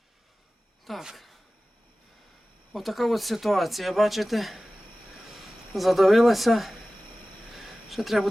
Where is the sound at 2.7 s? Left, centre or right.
Centre.